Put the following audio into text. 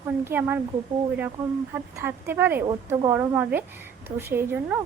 এখন কি আমার গপু এরকমভাবে থাকতে পারে? ওর তো গরম হবে, তো সেই জন্য।